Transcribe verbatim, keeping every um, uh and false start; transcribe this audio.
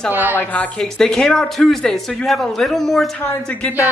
Selling out like hotcakes. They came out Tuesday, so you have a little more time to get yes.